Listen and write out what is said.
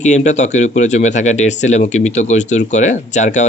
ক্রিমটা ত্বকের উপরে জমে থাকা ডেড সেল এবং মৃত কোষ দূর করে, যার কারণে।